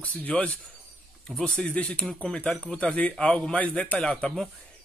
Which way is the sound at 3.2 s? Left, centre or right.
Centre.